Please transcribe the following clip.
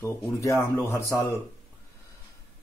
तो उनके यहाँ हम लोग हर साल।